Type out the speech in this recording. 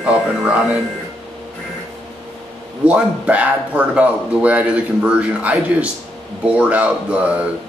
Up and running. One bad part about the way I did the conversion, I just bored out the